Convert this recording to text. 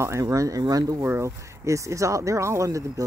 And run the world. They're all under the building.